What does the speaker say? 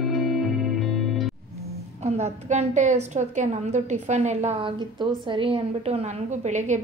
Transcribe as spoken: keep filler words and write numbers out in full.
ಒಂದು ಹತ್ತು ಗಂಟೆ ಅಷ್ಟೊತ್ತಿಗೆ ನಮ್ಮದು ಟಿಫನ್ ಎಲ್ಲ ಆಗಿತ್ತು. ಸರಿ ಅಂದ್ಬಿಟ್ಟು ನನಗೂ ಬೆಳಗ್ಗೆ.